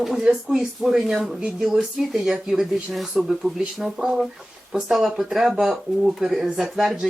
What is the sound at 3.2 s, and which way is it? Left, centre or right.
Speech, centre.